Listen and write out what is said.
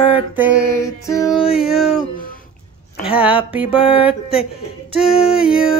Birthday to you. Happy birthday to you.